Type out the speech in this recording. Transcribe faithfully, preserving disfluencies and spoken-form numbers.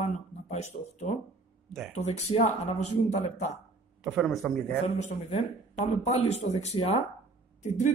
Να πάει στο οκτώ. Ναι. Το δεξιά αναβοσβήνουν τα λεπτά. Το φέρνουμε στο μηδέν. Το φέρνουμε στο μηδέν. Πάμε πάλι στο δεξιά. Την τρίτη.